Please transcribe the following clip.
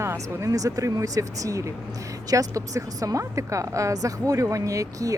Нас, вони не затримуються в тілі. Часто психосоматика, захворювання, які